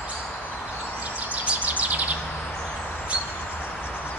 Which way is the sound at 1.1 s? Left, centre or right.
Right.